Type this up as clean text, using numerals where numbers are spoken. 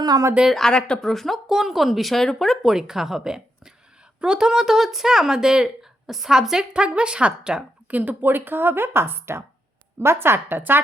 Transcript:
আমাদের আর একটা প্রশ্ন, কোন কোন বিষয়ের উপরে পরীক্ষা হবে? প্রথমত হচ্ছে আমাদের সাবজেক্ট থাকবে 7টা, কিন্তু পরীক্ষা হবে 5টা বা 4টা।